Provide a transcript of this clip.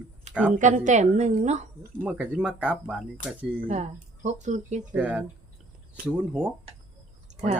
ขึ้นกันแต้มหนึ่งเนาะ มันก็สิมากลับบาดนี้ก็สิ ค่ะ 60 70 806 ค่ะ